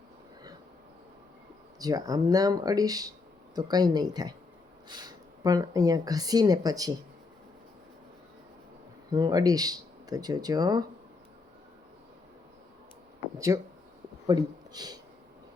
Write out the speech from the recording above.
જો આમના આમ અડીશ તો કંઈ નહીં થાય, પણ અહીંયા ઘસીને પછી હું અડીશ તો જોજો, જો પડી.